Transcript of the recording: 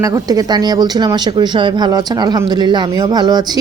রান্নাঘর থেকে তানিয়া বলছিলাম, আশা করি সবাই ভালো আছেন। আলহামদুলিল্লাহ আমিও ভালো আছি।